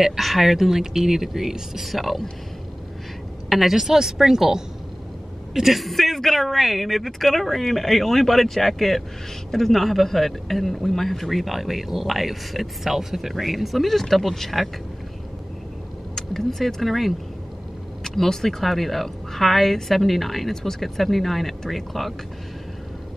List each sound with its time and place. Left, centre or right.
0.0 s speech: centre
1.9 s speech: centre
3.4 s a woman's voice: centre
3.7 s speech: centre
5.5 s speech: centre
16.2 s a woman's voice: centre